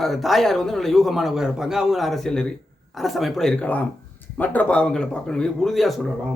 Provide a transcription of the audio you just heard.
தாயார் வந்து நல்ல யூகமானவங்க இருப்பாங்க. அவங்க அரசியல் அரசமைப்பில் இருக்கலாம். மற்ற பாவங்களை பார்க்கணும் உறுதியாக சொல்லலாம்.